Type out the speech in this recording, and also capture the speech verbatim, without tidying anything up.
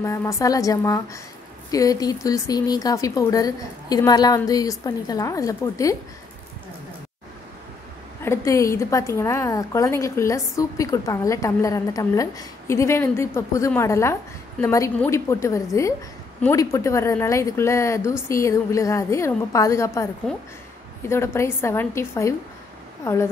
மசாலா ஜாமா, டீ தூள், சீனி, காஃபி பவுடர் இது மாதிரிலாம் வந்து யூஸ் பண்ணிக்கலாம் அதில் போட்டு. அடுத்து இது பார்த்திங்கன்னா குழந்தைங்களுக்குள்ள சூப்பி கொடுப்பாங்கல்ல டம்ளர், அந்த டம்ளர் இதுவே வந்து இப்போ புது மாடலாக இந்த மாதிரி மூடி போட்டு வருது. மூடி போட்டு வர்றதுனால இதுக்குள்ளே தூசி எதுவும் விழுகாது, ரொம்ப பாதுகாப்பாக இருக்கும். இதோட price seventy five, அவ்வளோதான்.